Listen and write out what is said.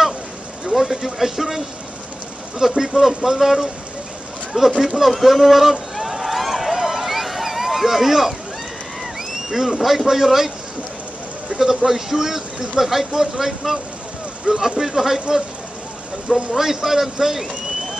We want to give assurance to the people of Palnadu, to the people of Vemavaram. We are here. We will fight for your rights because the issue is, it is the High Court right now. We will appeal to High Court. And from my side, I am saying,